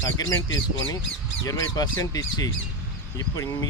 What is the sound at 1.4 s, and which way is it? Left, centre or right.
Speech, left.